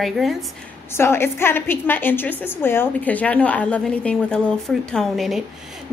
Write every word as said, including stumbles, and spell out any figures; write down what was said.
Fragrance. So it's kind of piqued my interest as well, because y'all know I love anything with a little fruit tone in it.